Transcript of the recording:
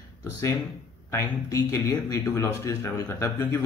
तो same time t के लिए v2 velocity से ट्रेवल करता है। क्योंकि।